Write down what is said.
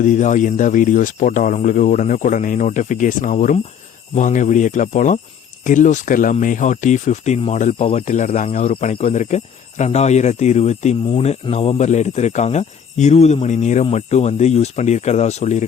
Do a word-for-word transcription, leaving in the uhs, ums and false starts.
புதிதாக எந்த வீடியோஸ் போட்டாலும் உங்களுக்கு உடனுக்குடனே நோட்டிஃபிகேஷனாக வரும். வாங்க, வீடியோக்குள்ள போகலாம். கிர்லோஸ்கரில் Mega T fifteen model power tiller தாங்க விற்பனைக்கு வந்திருக்கு. ரெண்டாயிரத்தி இருபத்தி மூணு நவம்பரில் எடுத்திருக்காங்க. இருபது மணி நேரம் மட்டும் வந்து யூஸ் பண்ணியிருக்கிறதா சொல்லியிருக்காங்க.